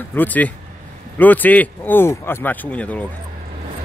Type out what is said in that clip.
Luci! Luci! Ó, az már csúnya dolog.